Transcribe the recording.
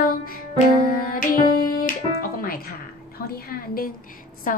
2 ดาดีเอาก็ใหม่ค่ะ ห้องที่ 5 1 2